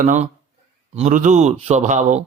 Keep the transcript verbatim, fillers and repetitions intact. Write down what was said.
మృదు స్వభావం.